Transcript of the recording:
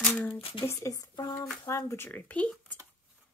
And this is from Plan Budget Repeat.